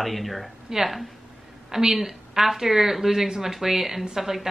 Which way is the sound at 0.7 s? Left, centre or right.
Centre.